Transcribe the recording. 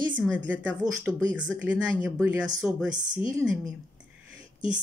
Ведьмы для того, чтобы их заклинания были особо сильными и